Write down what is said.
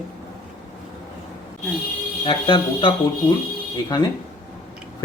একটা গোটা কর্পূর এখানে।